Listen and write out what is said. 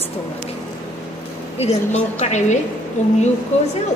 Stomach. إذا موقعي و mucosa.